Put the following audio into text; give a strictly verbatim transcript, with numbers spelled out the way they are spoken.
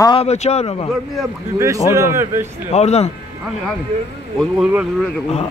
Ha be çağırma bak. Görmüyor musun? beş lira ver, beş lira. Oradan. Hani hani. O, o, o, o,